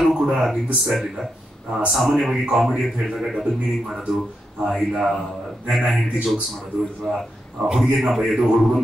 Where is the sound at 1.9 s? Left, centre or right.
Centre.